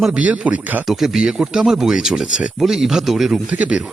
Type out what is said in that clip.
আমার বিয়ের পরীক্ষা, তোকে বিয়ে করতে আমার বইয়ে চলেছে বলে ইভা দৌড়ে রুম থেকে বের।